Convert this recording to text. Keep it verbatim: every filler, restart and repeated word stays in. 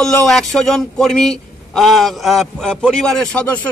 বললেও একশো জন কর্মী পরিবারের সদস্য।